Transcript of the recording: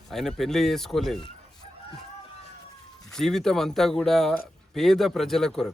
ఆయన పెళ్లి చేసుకోలేదు. జీవితం అంతా కూడా పేద ప్రజల కొరకు.